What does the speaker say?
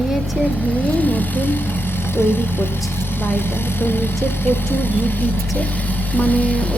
ভেঙে নতুন তৈরি করছে বাড়িটা। তো নিচে প্রচুর ভিড় দিচ্ছে, মানে।